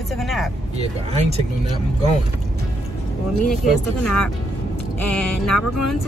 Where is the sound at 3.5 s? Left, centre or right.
Centre.